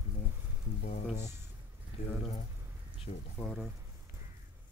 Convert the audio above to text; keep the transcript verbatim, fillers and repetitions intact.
नौ, बारह, दस, ग्यारह, तेरह, चौदह। बारह।